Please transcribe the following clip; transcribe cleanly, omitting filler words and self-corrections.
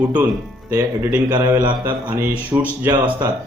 उठून ते एडिटिंग करावे लागतात आणि शूट्स ज्या असतात.